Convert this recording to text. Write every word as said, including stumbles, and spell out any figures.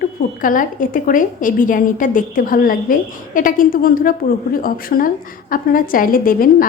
একটু food colour, এতে করে এই বিরিয়ানিটা দেখতে ভালো লাগবে। এটা কিন্তু বন্ধুরা পুরোপুরি অপশনাল, আপনারা চাইলে দেবেন না।